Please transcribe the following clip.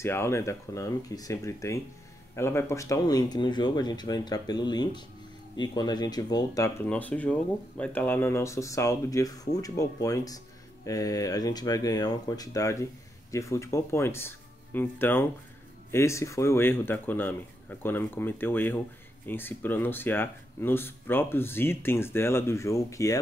Né, da Konami, que sempre tem. Ela vai postar um link no jogo, a gente vai entrar pelo link e quando a gente voltar para o nosso jogo, vai estar lá no nosso saldo de eFootball Points. A gente vai ganhar uma quantidade de eFootball Points. Então, esse foi o erro da Konami. A Konami cometeu o erro em se pronunciar nos próprios itens dela do jogo, que ela